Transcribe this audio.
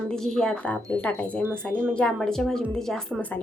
जी ही आता आपल्याला टाकायचं आहे मसाले, म्हणजे आंबाड्याच्या भाजीमध्ये जास्त मसाले.